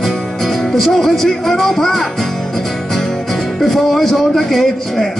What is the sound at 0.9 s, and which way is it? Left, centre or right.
Speech, centre.